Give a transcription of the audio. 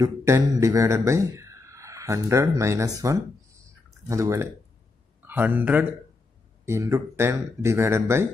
10 divided by 100 minus 1, അതുപോലെ 100 into 10 divided by.